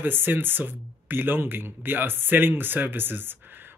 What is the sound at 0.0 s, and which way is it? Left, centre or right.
Speech, right.